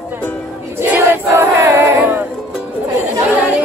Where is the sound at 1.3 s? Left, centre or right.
Right.